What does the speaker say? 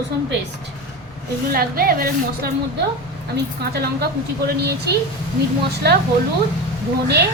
রসুন পেস্ট, এগুলো লাগবে। এবারে মশলার মধ্যেও আমি কাঁচা লঙ্কা কুচি করে নিয়েছি, মিট মশলা, হলুদ, ধনে।